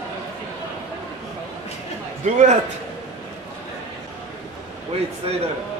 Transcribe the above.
Do it! Wait, stay there.